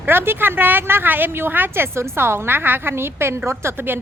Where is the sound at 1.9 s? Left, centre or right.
Right.